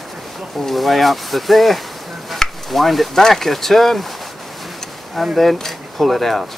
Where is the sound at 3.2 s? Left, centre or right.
Centre.